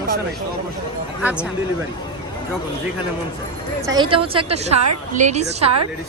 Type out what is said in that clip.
সমস্যা নাই, সব হোম ডেলিভারি, যখন যেখানে মন চায়। আচ্ছা, এটা হচ্ছে একটা shirt, ladies shirt.